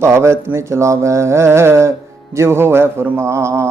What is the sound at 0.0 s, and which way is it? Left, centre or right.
A man's voice, right.